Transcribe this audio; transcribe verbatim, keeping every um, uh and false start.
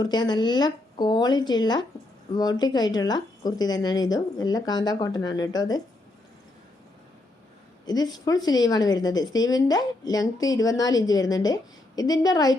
കുർത്തിയാണ്. നല്ല ക്വാളിറ്റി ഉള്ള ബോട്ടിക് ആയിട്ടുള്ള കുർത്തി തന്നെയാണ് ഇത്. നല്ല കാന്ത കോട്ടൺ ആണ് കേട്ടോ അത്. ഇത് ഫുൾ സ്ലീവാണ് വരുന്നത്. സ്ലീവിന്റെ ലെങ്ത്ത് ഇരുപത്തിനാല് ഇഞ്ച് വരുന്നുണ്ട്. ഇതിന്റെ റേറ്റ്.